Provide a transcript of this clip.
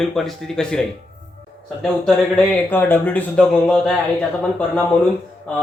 परिस्थिती कशी राहील. सध्या उत्तरेकडे एक WD सुद्धा घोंगावत आहे आणि त्याचा पण परिणाम म्हणून.